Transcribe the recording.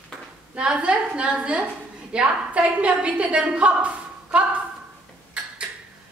Nase, Nase. Ja, zeig mir bitte den Kopf. Kopf.